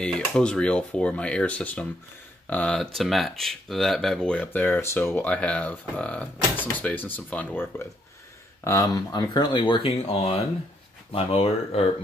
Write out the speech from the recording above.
A hose reel for my air system to match that bad boy up there, so I have some space and some fun to work with. I'm currently working on my mower, or